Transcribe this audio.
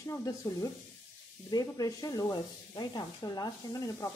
Of the solute, the vapor pressure lowers, right? So last time இந்த.